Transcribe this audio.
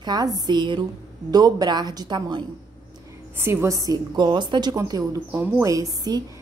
Caseiro dobrar de tamanho. Se você gosta de conteúdo como esse,